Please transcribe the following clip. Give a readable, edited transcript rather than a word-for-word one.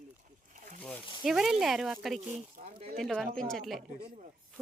ఎవరు వెళ్ళారు అక్కడికి? దీంట్లో కనిపించట్లే.